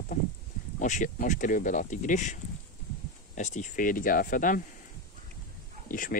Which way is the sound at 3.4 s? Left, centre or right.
Left.